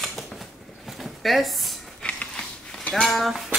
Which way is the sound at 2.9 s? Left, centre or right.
Centre.